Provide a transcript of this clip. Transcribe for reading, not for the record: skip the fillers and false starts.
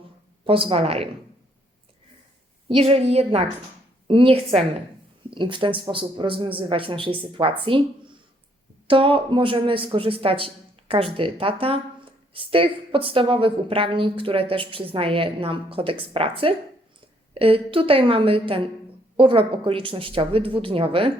pozwalają. Jeżeli jednak nie chcemy w ten sposób rozwiązywać naszej sytuacji, to możemy skorzystać, każdy tata, z tych podstawowych uprawnień, które też przyznaje nam kodeks pracy. Tutaj mamy ten urlop okolicznościowy, dwudniowy.